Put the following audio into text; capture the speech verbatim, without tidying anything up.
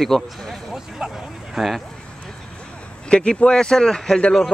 Eh. ¿Qué equipo es el, el de los